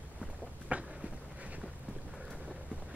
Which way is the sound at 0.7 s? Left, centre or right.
Right.